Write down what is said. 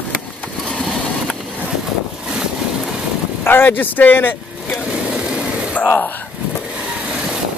All right, just stay in it. Ah.